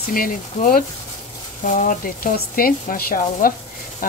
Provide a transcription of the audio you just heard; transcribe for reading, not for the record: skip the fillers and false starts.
Smell it good for the toasting, mashallah.